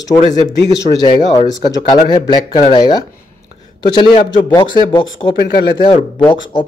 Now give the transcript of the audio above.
Storage है big storage आएगा और इसका जो कलर है ब्लैक कलर आएगा। तो चलिए अब जो बॉक्स है बॉक्स को ओपन कर लेते हैं और बॉक्स।